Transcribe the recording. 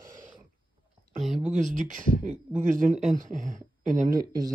Bu gözlüğün en önemli özelliği.